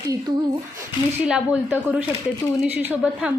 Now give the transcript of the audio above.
की तू निशीला बोलतं करू शकते, तू निशीसोबत थांबू.